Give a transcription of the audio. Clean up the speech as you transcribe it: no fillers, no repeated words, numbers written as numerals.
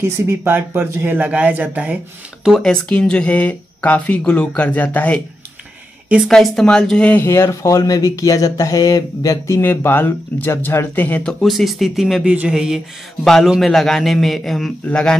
किसी भी पार्ट पर जो है लगाया जाता है तो स्किन जो है काफ़ी ग्लो कर जाता है। इसका इस्तेमाल जो है हेयर फॉल में भी किया जाता है। व्यक्ति में बाल जब झड़ते हैं तो उस स्थिति में भी जो है ये बालों में लगाने